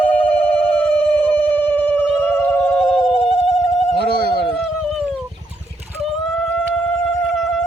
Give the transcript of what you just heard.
ধরো এবারে।